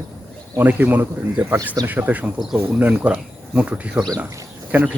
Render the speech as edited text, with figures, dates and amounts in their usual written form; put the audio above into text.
অনেকেই মনে করেন যে পাকিস্তানের সাথে সম্পর্ক উন্নয়ন করা মোটেও ঠিক হবে না। কেন ঠিক?